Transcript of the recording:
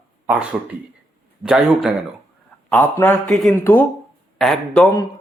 68, যাই হোক না কেন, আপনাকে কিন্তু একদম।